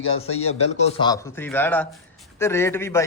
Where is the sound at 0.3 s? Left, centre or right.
Left.